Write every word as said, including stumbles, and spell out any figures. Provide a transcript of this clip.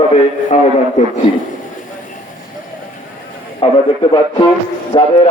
আহ্বান করছি। আমরা দেখতে পাচ্ছি যাদের।